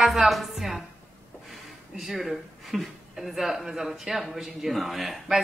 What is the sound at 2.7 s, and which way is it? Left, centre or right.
A woman's voice, centre.